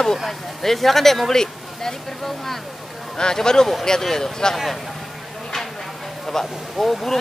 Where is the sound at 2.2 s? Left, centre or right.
Centre.